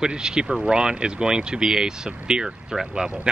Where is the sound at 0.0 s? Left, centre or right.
Centre.